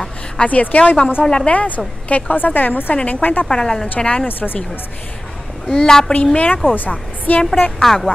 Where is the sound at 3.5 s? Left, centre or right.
Centre.